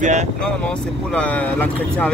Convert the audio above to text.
Bien. Non, non, non, c'est pour l'entretien.